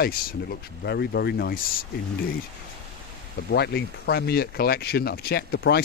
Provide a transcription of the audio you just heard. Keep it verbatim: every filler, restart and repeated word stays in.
And it looks very, very nice indeed. The Breitling Premier Collection. I've checked the price.